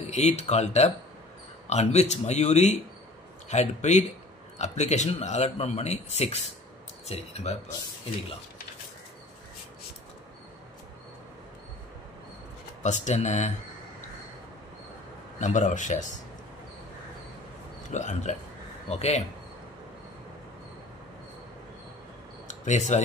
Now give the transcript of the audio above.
8 called up on which Mayuri had paid application allotment money 6. சரி, நம்ம இப்போ எழுதிக்கலாம். First என்ன? Number of shares 100. Okay, face value.